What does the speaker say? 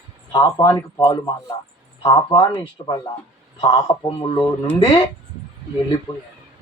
పాపానికి పాలు మాల్లా, పాపాన్ని ఇష్టపడలా, పాపములో నుండి వెళ్ళిపోయాడు.